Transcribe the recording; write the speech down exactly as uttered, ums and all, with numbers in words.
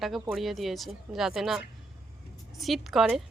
টাকে পরিয়ে দিয়েছি যাতে না শীত করে।